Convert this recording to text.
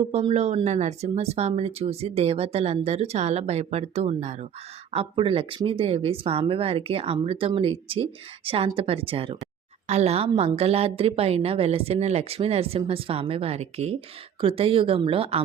రూపంలో ఉన్న నరసింహస్వామిని చూసి దేవతలందరూ చాలా భయపడుతూ ఉన్నారు. అప్పుడు లక్ష్మీదేవి స్వామివారికి అమృతమును ఇచ్చి శాంతపరిచారు. అలా మంగళాద్రి పైన వెలసిన లక్ష్మీ నరసింహస్వామి వారికి కృతయుగంలో.